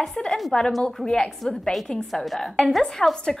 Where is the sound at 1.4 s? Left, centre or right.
Centre.